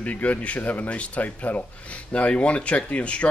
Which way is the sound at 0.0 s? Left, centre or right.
Left.